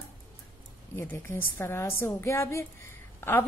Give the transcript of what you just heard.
ये देखें इस तरह से हो गया। अब।